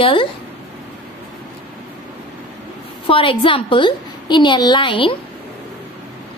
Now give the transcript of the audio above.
For example, in a line.